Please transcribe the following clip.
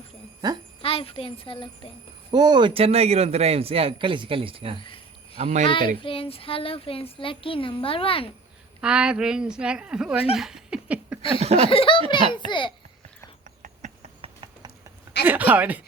ಹಾಂ. Hi friends, hello friends. ಓ, ಚೆನ್ನಾಗಿರುವಂಥ rhymes. ಯಾ, ಕಲಿಸಿ ಕಲಿಸಿ. ಹಾಂ, ಅಮ್ಮ ಹೇಳ್ತಾರೆ. Hi friends, hello friends, lucky number one. Hi friends, one. Hello friends. ಅವನೇ.